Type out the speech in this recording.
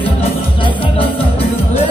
(no speech)